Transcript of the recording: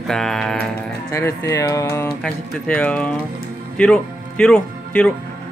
잘했어요. 간식 드세요. 뒤로, 뒤로, 뒤로.